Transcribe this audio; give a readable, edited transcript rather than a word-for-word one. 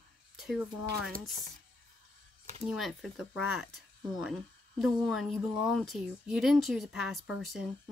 Two of Wands. You went for the right one. The one you belong to. You didn't choose a past person.